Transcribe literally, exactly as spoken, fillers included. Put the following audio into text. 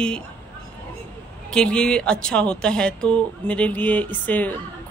के लिए अच्छा होता है, तो मेरे लिए इससे।